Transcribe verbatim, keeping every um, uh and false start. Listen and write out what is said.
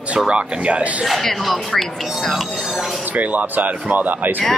So rocking, guys. It's getting a little crazy, so. It's very lopsided from all that ice cream.